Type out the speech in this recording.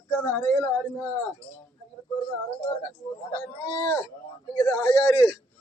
அறையில ஆடினா ஒரு இங்க தாயாரு.